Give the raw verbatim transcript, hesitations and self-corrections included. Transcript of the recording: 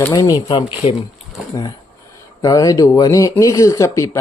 จะไม่มีความเค็มนะ เราให้ดูว่านี่นี่คือกะปิปลา